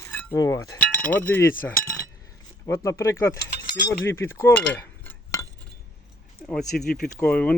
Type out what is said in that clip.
От. От дивіться. От, наприклад, ці от дві підкови. Оці дві підкови, вони.